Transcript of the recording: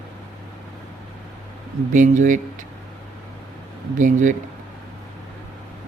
Benzoate.